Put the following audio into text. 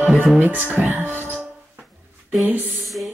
With Mixcraft. This.